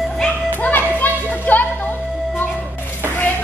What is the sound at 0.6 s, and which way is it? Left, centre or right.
Children playing, left.